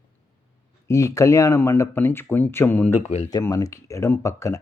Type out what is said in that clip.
ఈ కళ్యాణ మండపం నుంచి కొంచెం ముందుకు వెళ్తే మనకి ఎడం పక్కన.